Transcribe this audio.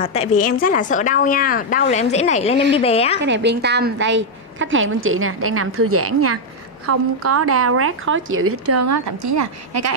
Tại vì em rất là sợ đau nha, đau là em dễ nảy lên em đi về á. Cái này yên tâm, đây khách hàng bên chị nè đang nằm thư giãn nha, không có đau rát khó chịu gì hết trơn á, thậm chí là ngay cả.